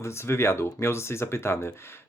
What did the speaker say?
Z wywiadu miał zostać zapytany,